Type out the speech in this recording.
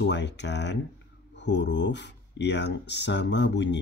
Sesuaikan huruf yang sama bunyi.